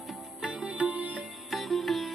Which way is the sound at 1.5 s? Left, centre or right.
Centre.